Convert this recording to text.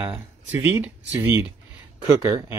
Sous vide cooker.